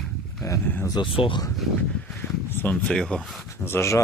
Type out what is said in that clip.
Засох, сонце його зажало.